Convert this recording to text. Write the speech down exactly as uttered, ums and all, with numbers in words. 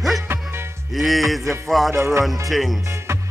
Easy father run things.